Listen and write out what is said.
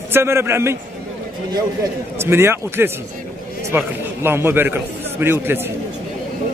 الثمن ابن عمي 38. 38 تبارك الله، اللهم بارك الخوت. 38.